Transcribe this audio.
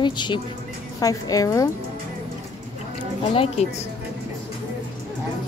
Very cheap, €5. I like it.